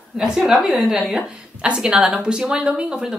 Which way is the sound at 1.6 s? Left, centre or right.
Right.